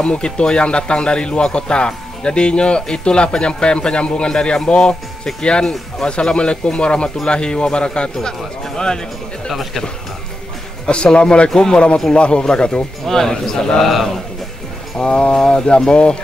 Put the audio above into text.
Tamu kito yang datang dari lua kota. Jadi, nyo itulah penyampaian penyambungan dari ambo. Sekian, wassalamualaikum warahmatullahi wabarakatuh. Assalamualaikum warahmatullahi wabarakatuh. Waalaikumsalam. Di ambo.